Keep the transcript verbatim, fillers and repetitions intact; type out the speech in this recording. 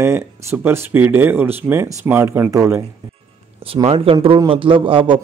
Super speed है और उसमें स्मार्ट कंट्रोल है। स्मार्ट कंट्रोल मतलब आप।